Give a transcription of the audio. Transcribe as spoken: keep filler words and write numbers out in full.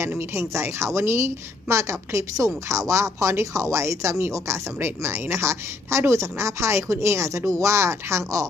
ณมิตรแห่งใจค่ะ วันนี้มากับคลิปสุ่มค่ะว่าพรที่ขอไว้จะมีโอกาสสำเร็จไหมนะคะ ถ้าดูจากหน้าไพ่คุณเองอาจจะดูว่าทางออก